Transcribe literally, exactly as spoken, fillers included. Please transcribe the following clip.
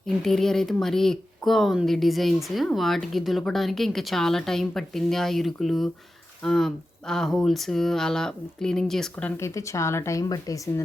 Interior అయితే మరీ ఎక్కువ ఉంది డిజైన్స్. వాటికి దులపడానికి ఇంకా చాలా టైం పట్టింది. ఆ ఇరుకులు, ఆ హోల్స్ అలా క్లీనింగ్ చేసుకోవడానికి అయితే చాలా టైం పట్టేసింది.